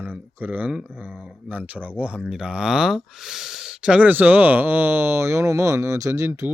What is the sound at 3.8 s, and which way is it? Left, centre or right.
Speech, right.